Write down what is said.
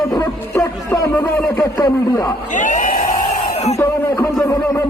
প্রত্যেকটা মোবাইল এক একটা মিডিয়া। সুতরাং এখন যেভাবে আমরা